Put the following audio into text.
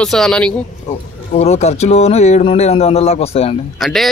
వస్తుంది అన్న నీకు? ఒక రోజు ఖర్చులోను 700 నుండి 800 దాకా వస్తాయండి. అంటే.